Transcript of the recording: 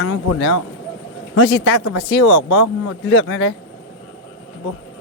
งพุ่นแล้ว เฮ้ย สิตักแต่ปลาซิวออกบ่ เลือกนะเด้ บ่